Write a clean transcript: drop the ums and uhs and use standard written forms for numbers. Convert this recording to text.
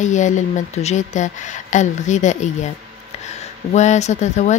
للمنتوجات الغذائية. وستتولى.